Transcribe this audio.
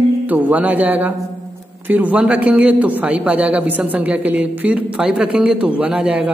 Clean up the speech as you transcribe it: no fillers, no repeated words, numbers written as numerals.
तो 1 आ जाएगा, फिर 1 रखेंगे तो 5 आ जाएगा विषम संख्या के लिए, फिर 5 रखेंगे तो 1 आ जाएगा।